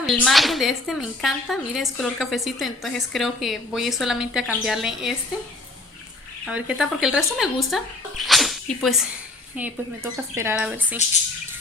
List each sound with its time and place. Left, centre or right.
0.0 s speech: centre
6.4 s speech: centre
10.3 s speech: centre